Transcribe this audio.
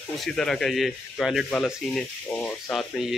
उसी तरह का ये टॉयलेट वाला सीन है और साथ में ये।